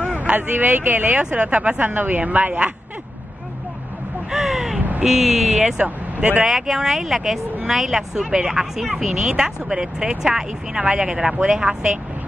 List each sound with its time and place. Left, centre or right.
0.4 s speech: right
4.3 s crow: centre
4.7 s a sound: right
5.0 s speech: centre
5.6 s speech: centre
5.9 s speech: right
6.4 s a woman's voice: centre